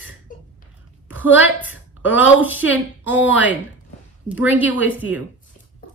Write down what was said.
Put lotion on. Bring it with you.